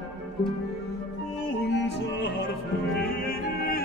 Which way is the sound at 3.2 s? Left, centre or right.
Left.